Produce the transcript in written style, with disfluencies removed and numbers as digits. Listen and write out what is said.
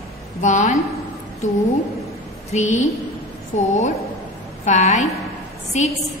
1, 2, 3, 4, 5, 6.